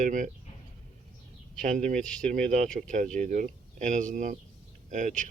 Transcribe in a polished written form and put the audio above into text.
Kendim yetiştirmeyi daha çok tercih ediyorum. En azından.